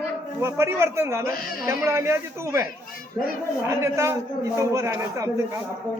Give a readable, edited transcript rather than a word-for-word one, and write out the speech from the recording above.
परिवर्तन झालं, त्यामुळे आम्ही आज इथं उभे आहे, अन्यथा इथं उभं राहण्याचं आमचं काम.